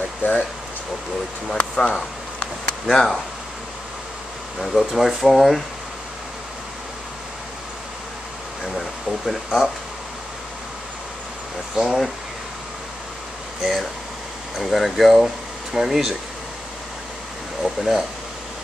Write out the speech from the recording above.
Like that, it's uploaded to my file. Now, I'm going to go to my phone. I'm going to open up my phone, and I'm going to go to my music and open up.